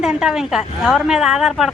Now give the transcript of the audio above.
తింటావు, ఇంకా ఎవరి మీద ఆధారపడ.